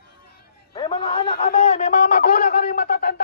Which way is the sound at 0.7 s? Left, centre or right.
Centre.